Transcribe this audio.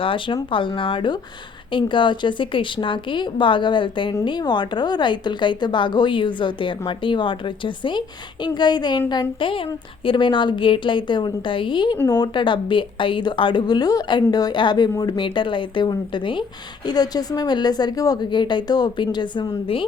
ప్రకాశం, పల్నాడు, ఇంకా వచ్చేసి కృష్ణాకి బాగా వెళ్తాయండి వాటర్. రైతులకైతే బాగా యూజ్ అవుతాయి అన్నమాట ఈ వాటర్ వచ్చేసి. ఇంకా ఇదేంటంటే 24 గేట్లు అయితే ఉంటాయి. 175 అడుగులు అండ్ 53 మీటర్లు అయితే ఉంటుంది. ఇది వచ్చేసి మేము వెళ్ళేసరికి ఒక గేట్ అయితే ఓపెన్ చేసి ఉంది.